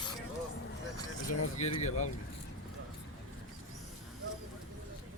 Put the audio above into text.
Hocam az geri gel, almıyor.